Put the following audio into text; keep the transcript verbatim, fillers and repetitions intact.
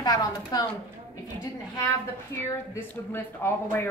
About on the phone, if you didn't have the pier, this would lift all the way.